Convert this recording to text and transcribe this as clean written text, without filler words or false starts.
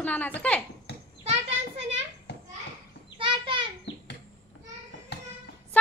आणायचं काय? ताटान सन्या, ताटान.